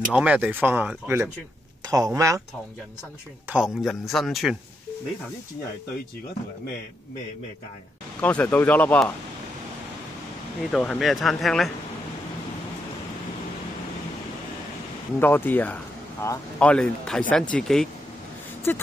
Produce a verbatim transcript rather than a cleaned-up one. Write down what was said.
朗咩地方啊？唐新村。唐咩啊？唐人新村。唐人新村。你頭先轉入嚟對住嗰條係咩咩咩街啊？剛才到咗啦噃，呢度係咩餐廳呢？咁多啲啊！嚇！愛嚟提醒自己，即係。